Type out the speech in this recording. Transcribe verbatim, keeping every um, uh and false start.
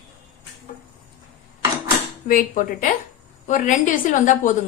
Wait போட்டுட்டு ஒரு ரெண்டு விசில் வந்தால் போதுங்க.